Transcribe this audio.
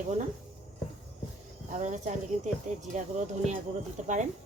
দেবো না। আপনারা চাইলে কিন্তু এতে জিরা গুঁড়ো, ধনিয়া গুঁড়ো দিতে পারেন।